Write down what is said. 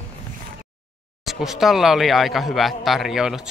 Keskustalla oli aika hyvät tarjoilut.